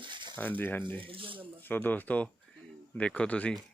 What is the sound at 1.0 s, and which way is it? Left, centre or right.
Speech, right.